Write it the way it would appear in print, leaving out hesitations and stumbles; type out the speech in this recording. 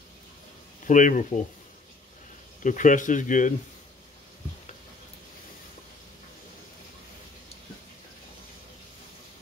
Flavorful. The crust is good.